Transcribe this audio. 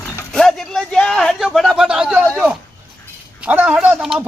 લે જેટલે જ્યાં હેડજો, ફટાફટ આવજો આવજો. હડો હડો તમા.